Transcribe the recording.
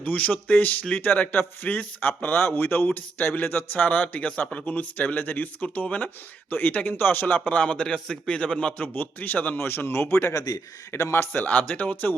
223 litre একটা fridge আপনারা without stabiliser ছাড়া, ঠিক আছে, আপনার কোনো স্টেবিলাইজার ইউজ করতে হবে না। তো এটা কিন্তু আসলে আপনারা আমাদের কাছ থেকে পেয়ে যাবেন মাত্র 32,990 টাকা দিয়ে। এটা মার্সেল। আর যেটা হচ্ছে